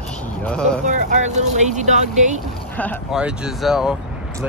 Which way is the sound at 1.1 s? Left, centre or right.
Centre.